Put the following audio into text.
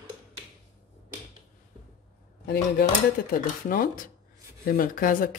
אני מגרדת את הדפנות במרכז.